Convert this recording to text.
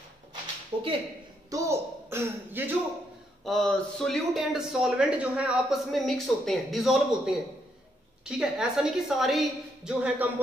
Okay, तो ये जो solute and solvent जो है आपस में मिक्स होते हैं, डिसॉल्व होते हैं, ठीक है। ऐसा नहीं कि सारे जो है।